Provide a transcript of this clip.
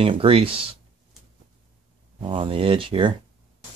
Up grease on the edge here.